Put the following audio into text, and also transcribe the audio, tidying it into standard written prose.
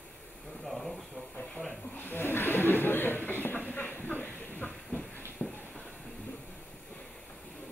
Võta loksu, hakkab paremaks.